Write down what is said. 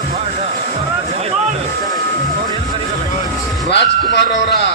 ರಾಜ್ಕುಮಾರ್ ಅವರ.